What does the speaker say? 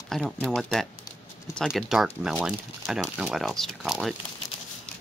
I don't know what that, it's like a dark melon. I don't know what else to call it.